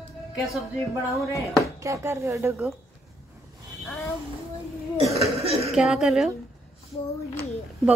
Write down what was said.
क्या सब्जी बनाऊं रे? क्या कर रहे हो डगो? क्या कर रहे हो?